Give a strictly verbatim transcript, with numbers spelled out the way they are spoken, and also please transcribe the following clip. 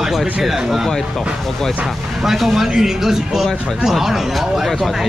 我爱切，我爱剁，我爱炒，莫讲阮玉林哥是我爱传不好惹哦，我爱传。